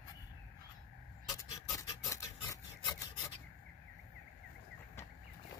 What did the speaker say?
(no speech)